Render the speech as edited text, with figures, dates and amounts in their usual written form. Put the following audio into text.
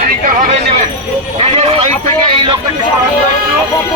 ভাবে নেবেন। এই সাইড থেকে এই লোকটাকে সরান তো একটু।